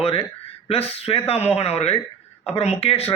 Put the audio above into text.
அவர், plus Shweta மோகன் அவர்கள், அப்புறம் முகேஷ்.